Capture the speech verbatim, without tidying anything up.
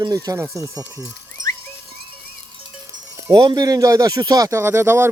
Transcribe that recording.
Mi ki anasını satayım. on birinci ayda şu saate kadar da var.